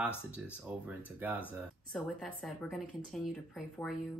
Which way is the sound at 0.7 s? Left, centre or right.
Centre.